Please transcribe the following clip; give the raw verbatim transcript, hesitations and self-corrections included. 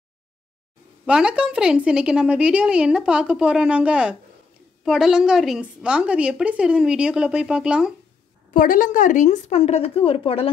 வணக்கம் ஃப்ரெண்ட்ஸ், இன்றைக்கி நம்ம வீடியோவில் என்ன பார்க்க போகிறோம் நாங்கள் புடலங்காய் ரிங்ஸ். வாங்க அது எப்படி செய்யுதுன்னு வீடியோக்குள்ளே போய் பார்க்கலாம். புடலங்காய் ரிங்ஸ் பண்ணுறதுக்கு ஒரு புடலங்காய்.